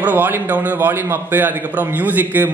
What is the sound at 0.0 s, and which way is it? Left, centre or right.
A man's voice, right.